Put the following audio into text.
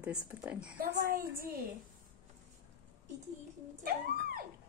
Это испытание. Давай, иди. Иди, иди.